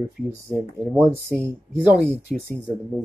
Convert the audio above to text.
Refuses him. In one scene, he's only in two scenes of the movie.